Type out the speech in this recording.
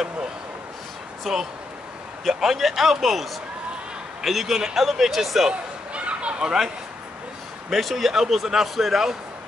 More. So you're on your elbows and you're going to elevate yourself. All right? Make sure your elbows are not flared out.